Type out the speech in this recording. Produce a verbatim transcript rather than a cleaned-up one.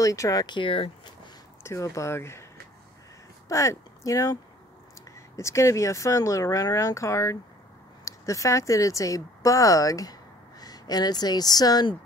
Truck here to a bug. But, you know, it's gonna be a fun little runaround card. The fact that it's a bug and it's a sun